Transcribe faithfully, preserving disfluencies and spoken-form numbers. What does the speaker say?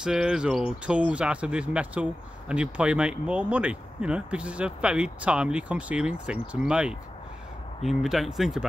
Or tools out of this metal, and you'd probably make more money, you know, because it's a very timely consuming thing to make. You know, we don't think about